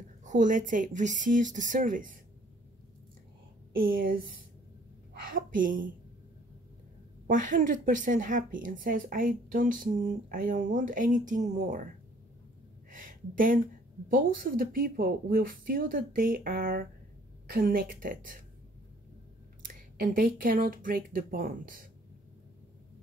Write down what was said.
Who, let's say, receives the service is happy, 100% happy, and says, I don't want anything more, then both of the people will feel that they are connected and they cannot break the bond.